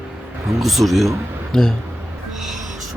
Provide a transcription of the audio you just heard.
방구 소리요? 네.